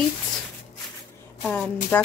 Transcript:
And that's